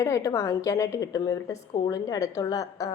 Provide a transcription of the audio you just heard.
ആയിട്ട് വാങ്ങിക്കാനായിട്ട് കിട്ടും. ഇവരുടെ സ്കൂളിന്റെ അടുത്തുള്ള.